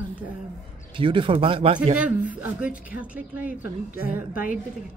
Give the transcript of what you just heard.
And Beautiful. Why, to live a good Catholic life and abide by the